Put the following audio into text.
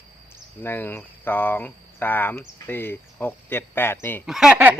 1 2 3 4 6 7 8นี่